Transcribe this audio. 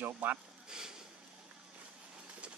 យកបាត់។